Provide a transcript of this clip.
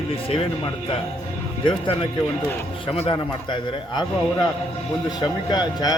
ಇಲ್ಲಿ ಸೇವೆಯನ್ನು ಮಾಡುತ್ತಾ ದೇವಸ್ಥಾನಕ್ಕೆ ಒಂದು ಶ್ರಮದಾನ ಮಾಡ್ತಾ ಇದ್ದಾರೆ. ಹಾಗೂ ಅವರ ಒಂದು ಶ್ರಮಿಕ.